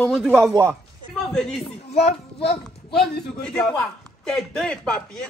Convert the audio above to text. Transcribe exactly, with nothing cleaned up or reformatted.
Maman, tu vas voir. Tu vas venir ici. Va, va, va dire ce que tu as. Quoi? Tes dents et papiers.